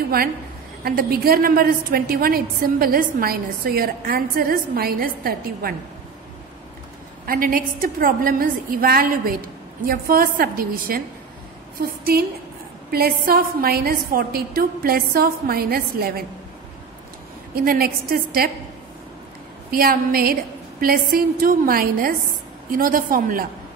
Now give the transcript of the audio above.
1 and the bigger number is 21, its symbol is minus. So your answer is minus 31. And the next problem is evaluate your first subdivision 15 plus of minus 42 plus of minus 11. In the next step, we have made plus into minus, you know the formula.